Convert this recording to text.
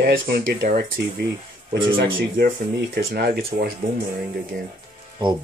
Dad's going to get DirecTV, which is actually good for me because now I get to watch Boomerang again. Oh,